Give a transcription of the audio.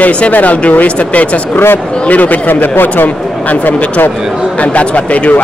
Several do is that they just crop a little bit from the bottom and from the top, and that's what they do.